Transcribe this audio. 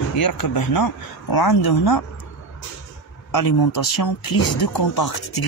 يركب هنا، وعنده هنا alimentation prise de contact.